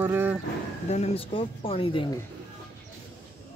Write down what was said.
और then हम इसको पानी देंगे।